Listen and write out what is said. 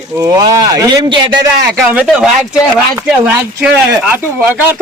વાહ, એમ કહેતા હતા કે અમે તો વાઘ છે, વાઘ છે, વાઘ છે. આ તું વગાડ.